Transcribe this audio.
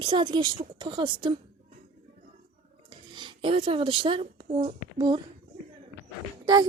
Saat geçti, kupa kastım. Evet arkadaşlar, bu. Bir dahaki